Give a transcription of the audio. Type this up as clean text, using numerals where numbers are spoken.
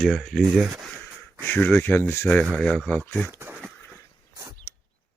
Lider. Şurada kendisi ayağa kalktı.